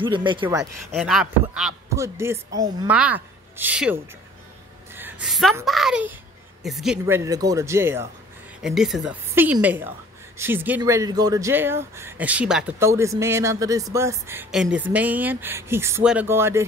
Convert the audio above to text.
You didn't make it right. And I put this on my children. Somebody is getting ready to go to jail. And this is a female. She's getting ready to go to jail, and she about to throw this man under this bus. And this man, he swear to God that